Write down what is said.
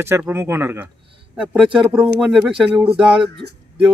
प्रचार प्रमुख होणार का? नाही, प्रचार प्रमुख म्हणण्यापेक्षा निवडू 10.